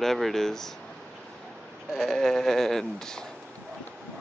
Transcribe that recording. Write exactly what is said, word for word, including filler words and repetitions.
Whatever it is. And.